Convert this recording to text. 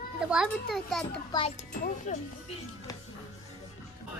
Давай вот это пальчик купим.